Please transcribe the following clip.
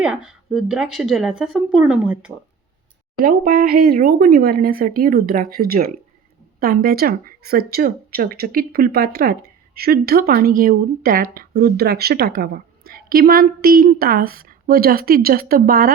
रुद्राक्ष जलाचा संपूर्ण महत्त्व. पहिला उपाय आहे रोग निवारण्यासाठी रुद्राक्ष जल. तांब्याच्या स्वच्छ चकचकीत फुलपात्रात शुद्ध पाणी घेऊन त्यात रुद्राक्ष टाकावा. किमान 3 तास व जास्तीत जास्त 12.